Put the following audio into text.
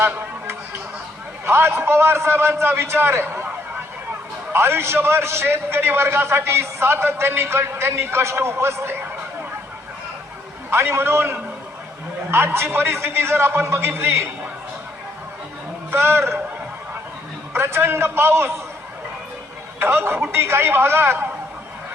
हाच पवार साहेबांचा विचार आहे. आयुष्यभर शेतकरी वर्गासाठी सातत्याने त्यांनी कष्ट उपसले आणि म्हणून आजची परिस्थिती जर आपण बघितली तर प्रचंड पाऊस, ढगफुटी काही भागात.